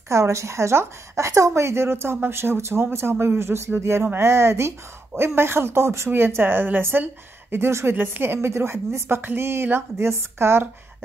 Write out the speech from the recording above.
ولا شي حاجة، حتى هما يديروا حتى هما بشهوتهم، حتى هما يوجدوا سلو ديالهم عادي، واما يخلطوه بشوية نتاع العسل، يديروا شوية د العسل، اما يديروا واحد النسبة قليله ديال السكر.